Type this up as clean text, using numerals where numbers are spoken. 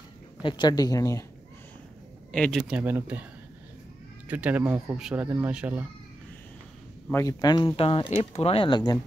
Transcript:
ہک چڈی گھنݨی ہے۔ اے جتیاں پئن اتے، جتیاں تے ٻہوں خوبصورت ہن ماشاءاللہ۔ باقی پینٹاں اے پراݨیاں لڳدیاں ہن۔